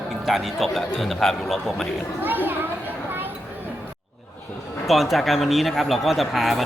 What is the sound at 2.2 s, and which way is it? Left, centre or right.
Children playing, right.